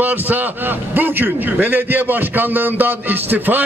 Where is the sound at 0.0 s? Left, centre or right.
Right.